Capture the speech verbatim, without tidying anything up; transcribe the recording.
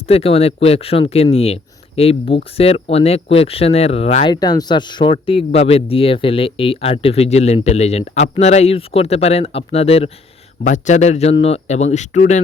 থেকে অনেক কোয়েকশনকে নিয়ে এই বুকসের অনেক কোয়েকশনের রাইট আনসার সঠিকভাবে দিয়ে ফেলে এই আর্টিফিশিয়াল ইন্টেলিজেন্ট। আপনারা ইউজ করতে পারেন আপনাদের বাচ্চাদের জন্য এবং স্টুডেন্ট।